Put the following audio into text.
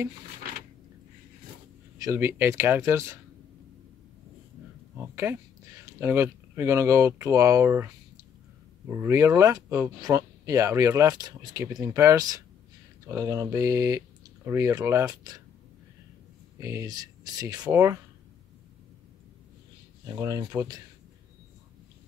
Should be 8 characters. Okay, then we're gonna go to our rear left, front, yeah, rear left. We keep it in pairs. So that's gonna be rear left is C4. I'm gonna input.